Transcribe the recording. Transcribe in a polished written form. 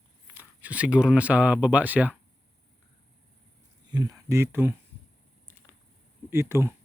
So siguro nasa baba siya. Yun, dito. Ito.